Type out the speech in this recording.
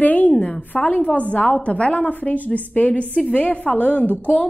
Treina, fala em voz alta, vai lá na frente do espelho e se vê falando como